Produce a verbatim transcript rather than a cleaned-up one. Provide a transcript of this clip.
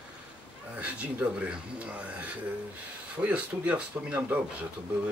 Dzień dobry. Swoje studia wspominam dobrze. To były